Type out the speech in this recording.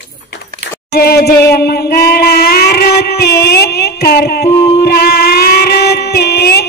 ಜಯ ಜಯ ಮಂಗಳಾರತಿ ಕರ್ಪೂರಾರತಿ.